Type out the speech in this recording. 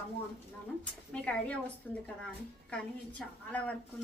అనుకున్నాను, మీకు ఐడియా వస్తుంది కదా అని. కానీ చాలా వర్క్.